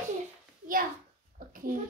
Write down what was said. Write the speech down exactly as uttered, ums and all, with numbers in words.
Yeah. Okay.